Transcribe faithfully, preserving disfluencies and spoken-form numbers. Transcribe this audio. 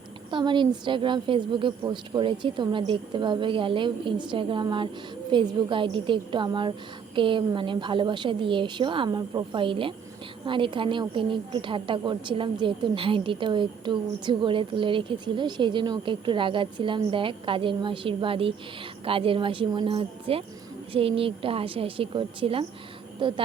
তো আমার ইনস্টাগ্রাম ফেসবুকে পোস্ট করেছি, তোমরা দেখতে পাবে গেলে ইনস্টাগ্রাম আর ফেসবুক আইডিতে একটু আমাকে মানে ভালোবাসা দিয়ে এসো আমার প্রোফাইলে। আর এখানে ওকে নিয়ে একটু ঠাট্টা করছিলাম, যেহেতু নাইটিটাও একটু উঁচু করে তুলে রেখেছিলো, সেই জন্য ওকে একটু রাগাচ্ছিলাম, দেখ কাজের মাসির বাড়ি, কাজের মাসি মনে হচ্ছে, সেই নিয়ে একটু হাসাহাসি করছিলাম। তো।